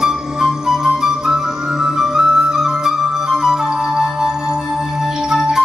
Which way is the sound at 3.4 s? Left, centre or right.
Centre.